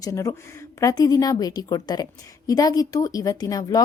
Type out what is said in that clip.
ಜನರು ಪ್ರತಿದಿನ ಭೇಟಿ ಕೊಡ್ತಾರೆ. ಇದಾಗಿತ್ತು ಇವತ್ತಿನ ವ್ಲಾಗ್.